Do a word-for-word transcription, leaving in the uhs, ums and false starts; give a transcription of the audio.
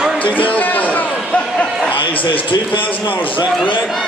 Two thousand dollars. He says two thousand dollars. Is that correct?